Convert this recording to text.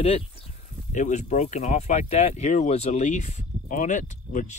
It was broken off like that. Here was a leaf on it, which